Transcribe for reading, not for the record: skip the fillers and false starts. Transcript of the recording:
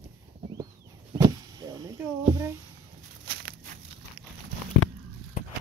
Veľmi dobre.